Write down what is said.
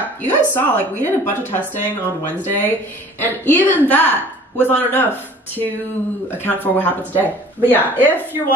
You guys saw, like, we did a bunch of testing on Wednesday, and even that was not enough to account for what happened today. But yeah, if you're